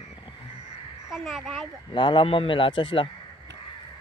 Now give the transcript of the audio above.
ꯀꯅꯥꯗ ꯍꯥꯏꯕ? ꯂꯥ, ꯂꯥ, ꯃꯝꯃꯦ, ꯂꯥ, ꯆꯠꯁꯤ ꯂꯥ꯫